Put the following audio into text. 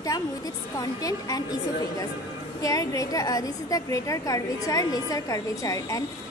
With its content and esophagus. Here this is the greater curvature, lesser curvature, and